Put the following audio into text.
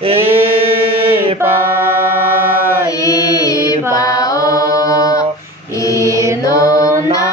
Ipa, ipa o, inung.